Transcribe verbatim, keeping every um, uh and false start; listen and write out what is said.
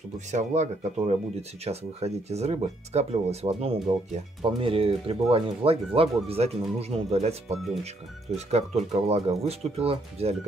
Чтобы вся влага, которая будет сейчас выходить из рыбы, скапливалась в одном уголке. По мере пребывания влаги, влагу обязательно нужно удалять с поддончика. То есть как только влага выступила, взяли